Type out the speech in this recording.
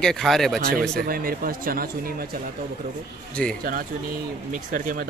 क्या खा रहे बच्चे वैसे? तो भाई मेरे पास चना चुनी मैं चलाता हूँ बकरों को। जी। चना चुनी मिक्स करके मैं।